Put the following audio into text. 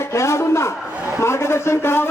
खेळाडूंना मार्गदर्शन करावं.